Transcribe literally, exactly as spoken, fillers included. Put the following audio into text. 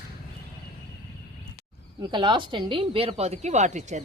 ఇంకా లాస్ట్ అండి, బీరపాదుకి వాటర్ ఇచ్చేద్దాం.